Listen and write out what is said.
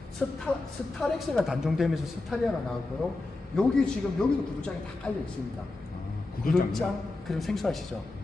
스타렉스가 단종되면서 스타리아가 나왔고요. 여기 지금 여기도 구들장이 다 깔려 있습니다. 구들장. 그럼 생소하시죠?